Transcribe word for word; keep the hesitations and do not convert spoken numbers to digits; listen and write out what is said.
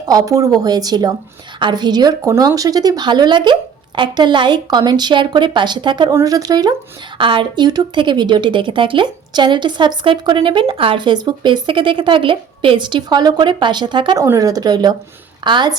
অপূর্ব হয়েছিল। আর ভিডিওর কোনো অংশ যদি ভালো লাগে, একটা like, comment, share করে পাশে থাকার অনুরোধ রইল। আর ইউটিউব থেকে ভিডিওটি দেখে থাকলে চ্যানেলটি সাবস্ক্রাইব করে নেবেন, আর ফেসবুক পেজ থেকে দেখে থাকলে পেজটি ফলো করে পাশে থাকার অনুরোধ রইল। আজ।